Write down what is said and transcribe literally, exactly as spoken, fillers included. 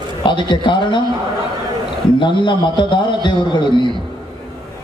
ಅದಕ್ಕೆ ಕಾರಣ ನನ್ನ ಮತದಾರ ದೇವರುಗಳು ನೀವು.